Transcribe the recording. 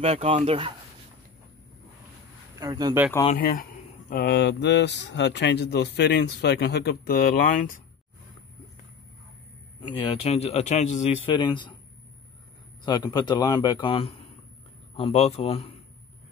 Back on there. Everything's back on here. This, I changed those fittings so I can hook up the lines. Yeah, I changed these fittings so I can put the line back on both of them.